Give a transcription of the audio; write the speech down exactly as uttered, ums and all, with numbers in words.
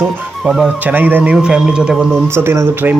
ಬಾಬಾ ಚೆನ್ನಾಗಿದೆ. ನೀವು ಫ್ಯಾಮಿಲಿ ಜೊತೆ ಬಂದು ಒಂದು ಸತಿ ಏನಾದರೂ ಟ್ರೈ.